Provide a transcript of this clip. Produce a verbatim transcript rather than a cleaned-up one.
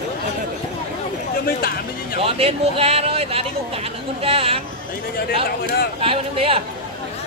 Cho mấy tạm đi. Có tiền mua gà rồi, ta đi cùng cả nữa con gà hả? Đây bây giờ đi tao rồi đó. Cái bên đi à?